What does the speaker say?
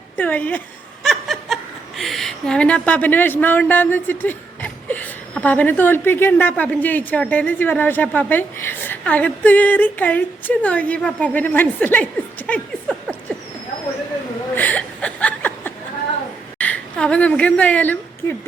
വയ്യ. ഞാൻ പിന്നെ അപ്പാപ്പന് വിഷമമുണ്ടാന്ന് വെച്ചിട്ട് അപ്പാപ്പനെ തോൽപ്പിക്കണ്ട, അപ്പാപ്പൻ ജയിച്ചോട്ടെ എന്ന് വെച്ച് പറഞ്ഞു. പക്ഷെ അപ്പാപ്പൻ അകത്ത് കയറി കഴിച്ചു നോക്കിയപ്പോൾ അപ്പാപ്പന് മനസ്സിലായി ചൈനീസ്. അപ്പം നമുക്കെന്തായാലും കിട്ടി.